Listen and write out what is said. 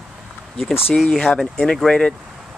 You can see you have an integrated